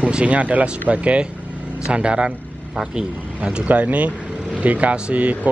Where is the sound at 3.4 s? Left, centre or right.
Right.